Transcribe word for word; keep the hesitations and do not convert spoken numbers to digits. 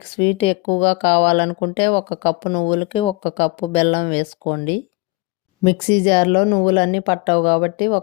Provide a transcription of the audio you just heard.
Sweet ఎక్కువగా కావాలనుకుంటే ఒక కప్పు నువ్వులకి ఒక కప్పు బెల్లం వేసుకోండి. మిక్సీ జార్లో నువ్వులన్నీ పట్టవు కాబట్టి.